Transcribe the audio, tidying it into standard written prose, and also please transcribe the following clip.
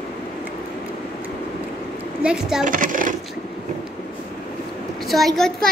Next up, so I got